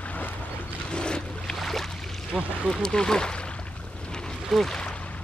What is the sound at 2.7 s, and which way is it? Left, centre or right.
Speech, centre.